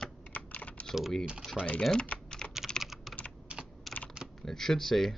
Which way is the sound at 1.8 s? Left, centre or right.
Centre.